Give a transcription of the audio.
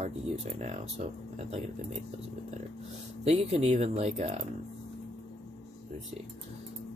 Hard to use right now, so I'd like it if they made those a bit better. I think you can even, like, let me see.